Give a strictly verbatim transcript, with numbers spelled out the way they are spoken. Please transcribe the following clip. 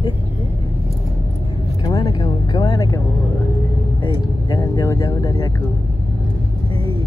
Kemana kamu? Kemana kamu? Hei, jangan jauh-jauh dari aku. Hei.